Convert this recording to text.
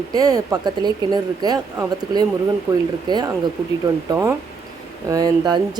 பக்கத்துலேயே கிணறு இருக்குது, அவத்துக்குள்ளேயே முருகன் கோயில் இருக்குது, அங்கே கூட்டிகிட்டு வந்துட்டோம். இந்த 5